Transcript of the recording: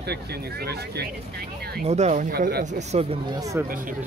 Какие у них зрачки. Ну да, у них особенные.